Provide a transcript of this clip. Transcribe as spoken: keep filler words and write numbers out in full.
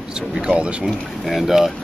That's what we call this one. And uh,